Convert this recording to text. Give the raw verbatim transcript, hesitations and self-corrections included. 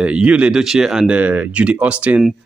Yul Edochie and uh, Judy Austin.